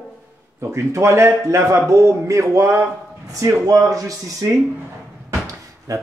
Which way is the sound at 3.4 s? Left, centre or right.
Right.